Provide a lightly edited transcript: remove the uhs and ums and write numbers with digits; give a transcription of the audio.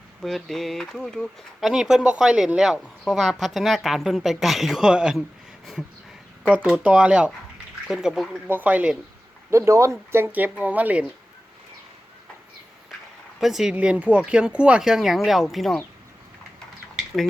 Birthday to you อันนี้เพิ่นบ่ค่อยเล่นแล้ว เพราะว่าพัฒนาการเพิ่นไปไกลกว่าตัวต่อแล้ว เพิ่นก็บ่ค่อยเล่น โดนๆ จั่งเก็บมาเล่น เพิ่นสิเล่นพวกเครื่องครัวเครื่องหยังแล้วพี่น้อง